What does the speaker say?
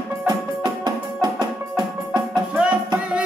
সে কি?